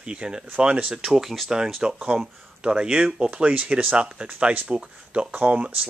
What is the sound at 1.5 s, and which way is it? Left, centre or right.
Speech, centre.